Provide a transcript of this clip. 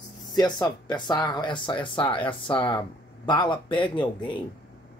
Se essa bala pega em alguém,